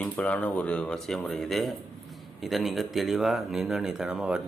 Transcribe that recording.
சிம்பிளான ஒரு வசிய முறை இது. இதை நீங்கள் தெளிவாக நின்று நிதானமாக.